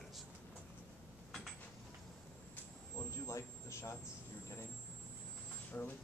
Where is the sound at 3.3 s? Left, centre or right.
Left.